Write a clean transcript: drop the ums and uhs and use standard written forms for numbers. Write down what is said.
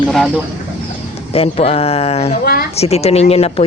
Dorado. Then po, si Tito Ninyo na po.